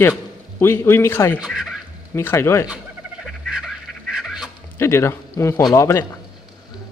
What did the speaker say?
ก็บ อุ้ยอุ้ยมีไข่ มีไข่ด้วย เฮ้ยเดี๋ยวนะมึงหัวเราะปะเนี่ย